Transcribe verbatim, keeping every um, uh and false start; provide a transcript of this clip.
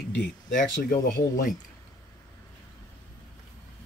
Deep. They actually go the whole length.